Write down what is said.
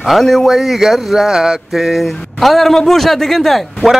Ani wayga raagteen. Adeer, ma buushaa degan tahay? War.